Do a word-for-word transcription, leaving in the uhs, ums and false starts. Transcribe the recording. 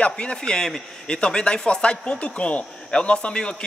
Ibiapina F M e também da Infosite ponto com. É o nosso amigo aqui.